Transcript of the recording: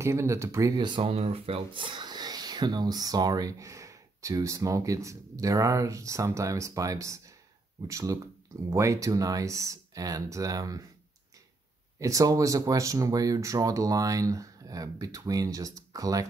Even that the previous owner felt, you know, sorry to smoke it. There are sometimes pipes which look way too nice, and it's always a question where you draw the line between just collecting.